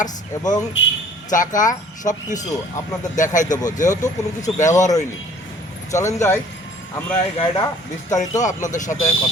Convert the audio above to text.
এবং চাকা সব কিছু আপনাদের দেখাই দেবো, যেহেতু কোনো কিছু ব্যবহার হয়নি। চলেন যাই, আমরা এই গাড়িটা বিস্তারিত আপনাদের সাথে কথা।